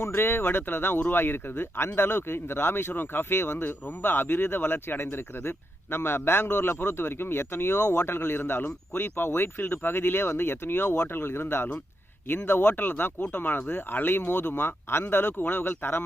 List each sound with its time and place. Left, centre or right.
0.1 s speech: left